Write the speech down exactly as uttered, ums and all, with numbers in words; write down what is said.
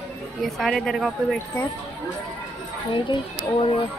ये सारे दरगाह पे बैठते हैं यहीं के। और।